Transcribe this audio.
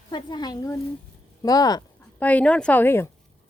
เพิ่นจะให้เงิน บ่ไปนอนเฝ้าเฮ็ดหยัง?